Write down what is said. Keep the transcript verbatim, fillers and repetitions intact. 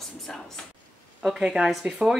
Themselves. Okay guys, before